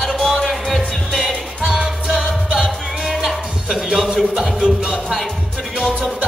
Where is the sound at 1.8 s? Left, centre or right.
Centre.